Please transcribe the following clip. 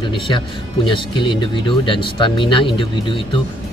Indonesia punya skill individu dan stamina individu itu.